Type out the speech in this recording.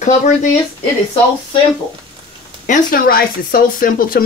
Cover this. It is so simple. Instant rice is so simple to